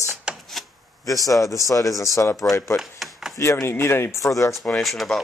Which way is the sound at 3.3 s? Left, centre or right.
Left.